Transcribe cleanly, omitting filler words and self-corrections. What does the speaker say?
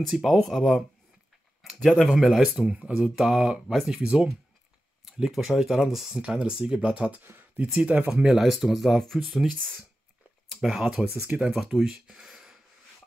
Prinzip auch, aber die hat einfach mehr Leistung. Also da weiß nicht wieso. Liegt wahrscheinlich daran, dass es ein kleineres Sägeblatt hat. Die zieht einfach mehr Leistung. Also da fühlst du nichts bei Hartholz. Das geht einfach durch.